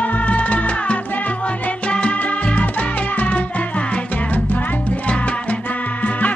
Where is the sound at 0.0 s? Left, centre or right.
Left.